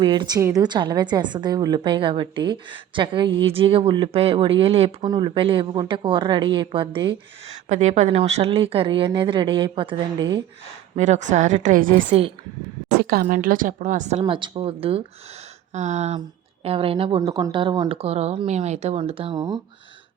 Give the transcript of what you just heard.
వేడి చేయదు, చలవే చేస్తుంది ఉల్లిపాయ కాబట్టి. చక్కగా ఈజీగా ఉల్లిపాయ వడియాలు వేపుకుని ఉల్లిపాయలు వేపుకుంటే కూర రెడీ అయిపోద్ది. 10 నిమిషాల్లో ఈ కర్రీ అనేది రెడీ అయిపోతుందండి. మీరు ఒకసారి ట్రై చేసి కామెంట్లో చెప్పడం అస్సలు మర్చిపోవద్దు. ఎవరైనా వండుకుంటారో వండుకోరో, మేమైతే వండుతాము.